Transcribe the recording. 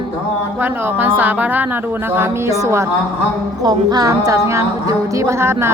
วันออกพรรษาพระธาตุนาดูนนะคะ มีสวด ของพราหมณ์จัดงานอยู่ที่พระธาตุนา